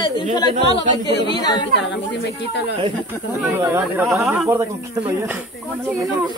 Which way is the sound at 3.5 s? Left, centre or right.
Centre.